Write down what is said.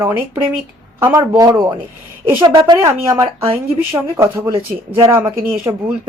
অনেক প্রেমিক, আমার বড় অনেক। এসব ব্যাপারে আমি আমার আইনজীবীর সঙ্গে কথা বলেছি। যারা আমাকে নিয়ে এসব ভুল।